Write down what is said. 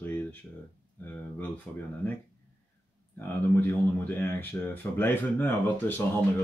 Drie, dus Wil, Fabienne en ik. Ja, dan moeten die honden ergens verblijven. Nou ja, wat is dan handiger?